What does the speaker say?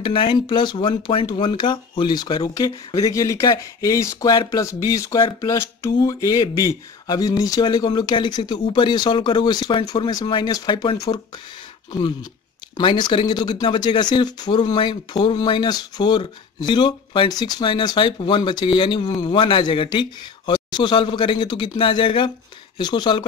9 plus 1.1 का whole square. Okay, अभी देखिए लिखा है a square plus b square plus 2ab। अभी नीचे वाले को हम लोग क्या लिख सकते हैं, ऊपर ये सॉल्व करोगे 6.4 में से माइनस 5.4 माइनस करेंगे तो कितना बचेगा, सिर्फ 4 माइनस 4 0.6 माइनस 5 1 बचेगा, यानी 1 आ जाएगा, ठीक। और इसको सॉल्व करेंगे तो कितना आ जाएगा, इसको सॉल्व।